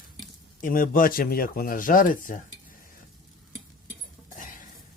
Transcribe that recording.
І ми бачимо, як вона жариться.